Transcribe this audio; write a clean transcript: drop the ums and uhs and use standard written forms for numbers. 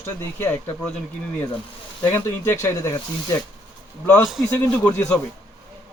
দেখে একটা প্রয়োজন কিনে নিয়ে যান। দেখেন তো ইনটেক সাইডে দেখাচ্ছি, ইনটেক ব্লাউজ পিসে কিন্তু গর্জিয়াস হবে।